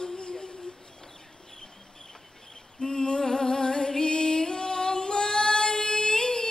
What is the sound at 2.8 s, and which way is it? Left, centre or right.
Music, left.